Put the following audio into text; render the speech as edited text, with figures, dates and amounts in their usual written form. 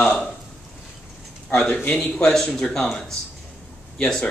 Are there any questions or comments? Yes, sir.